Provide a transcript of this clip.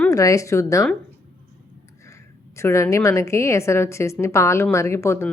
Rice చూద్దాం. చూడండి, మనకి ఎసరు వచ్చేసింది, పాలు మరిగిపోతుంది.